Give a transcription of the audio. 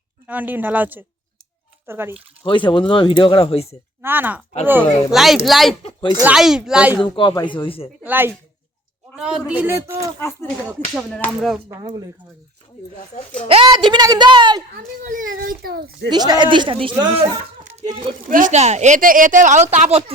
এখন ডিম ঢালা হচ্ছে তরকারি। হয়েছে বন্ধু, তোমার ভিডিও করা হয়েছে। না না, আর live live. হয়েছে। Live live. তুমি ক পাইছো, হয়েছে। লাইভ। দিলে তো আস্তে রেখে দাও, কিচ্ছু হবে না, আমরা ভাঙাগুলোই খাবো। এ দিবি না কিন্তু। দিস না, এ, দিস না, দিস না, দিস না, দিস না। এতে এতে ভালো তাপ হচ্ছে।